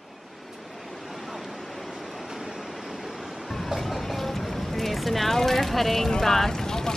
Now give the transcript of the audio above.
Okay, so now we're heading back.